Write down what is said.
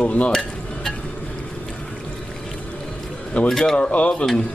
Of the night. And we've got our oven.